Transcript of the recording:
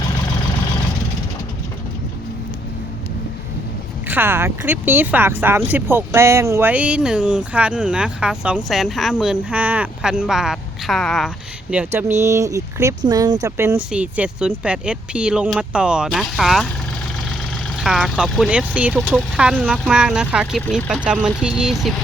ค่ะ คลิปนี้ฝาก 36 แรงไว้ 1 คันนะคะ 255,000 บาทค่ะ เดี๋ยวจะมีอีกคลิปหนึ่งจะเป็น 4708 SP ลงมาต่อนะคะ ค่ะ ขอบคุณ FC ทุกๆท่านมาก ๆ นะคะ คลิปนี้ประจำวันที่